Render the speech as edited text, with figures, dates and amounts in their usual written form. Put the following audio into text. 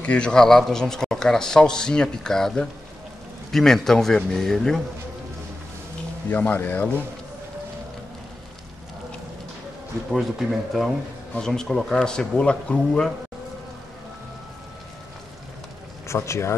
Queijo ralado, nós vamos colocar a salsinha picada, pimentão vermelho e amarelo. Depois do pimentão, nós vamos colocar a cebola crua, fatiada.